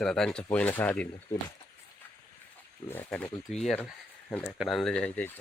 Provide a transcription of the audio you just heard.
ಅಂಚ ಪೋಯಿನ ಸಾದಿಂದು ತೂಲೆ. ಯಾಕಂದ್ರೆ ತೂಯರ್ ಅಂದ್ರೆ ಅಕಡೆ ಅಂದಾಜು ಐತೆ.